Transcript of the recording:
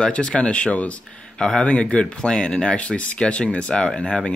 That just kind of shows how having a good plan and actually sketching this out and having